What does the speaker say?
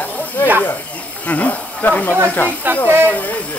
Ja. Mhm. Sag ich mal guten Tag.